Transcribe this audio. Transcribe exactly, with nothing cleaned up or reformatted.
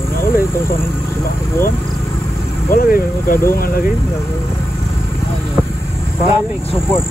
Nauli ito sa sumakuan. Wala kayo may kadungan lagi. Traffic support.